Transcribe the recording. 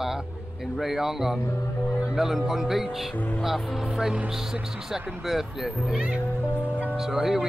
In Rayong on Melon Pond Beach, my friend's 62nd birthday today. So here we